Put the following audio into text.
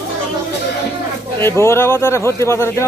এই বউরা বাজারে প্রতি বাজারের দিন।